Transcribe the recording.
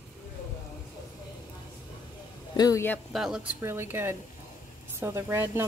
Ooh, yep, that looks really good. So the red